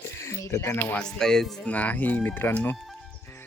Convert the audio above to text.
तर त्यांना वाचता येत नाही मित्रांनो.